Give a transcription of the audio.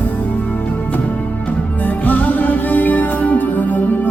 내 맘을 비흔드는.